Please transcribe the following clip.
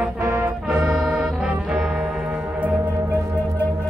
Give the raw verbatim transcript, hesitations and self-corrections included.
(no speech)